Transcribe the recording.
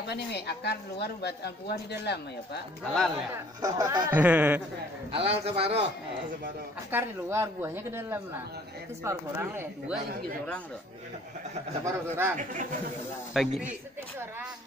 Apa nih, Mi? Akar luar, buah di dalam ya, Pak? Halal ya. Halal separuh. Akar di luar, buahnya ke dalam nah. Itu separuh seorang leh, dua ini tiga seorang tuh. Separuh seorang. Lagi.